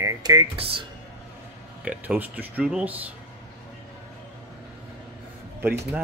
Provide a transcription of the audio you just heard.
Pancakes. Got toaster strudels. But he's not.